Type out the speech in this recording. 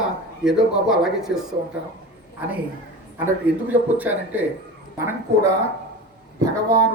ఏదో బాబు అలాగే చేస్తూ ఉంటాను అని అన్నట్టు. ఎందుకు చెప్పొచ్చానంటే మనం కూడా భగవాను.